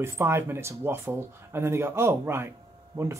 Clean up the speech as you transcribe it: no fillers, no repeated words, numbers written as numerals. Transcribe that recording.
With 5 minutes of waffle, and then they go, oh, right, wonderful.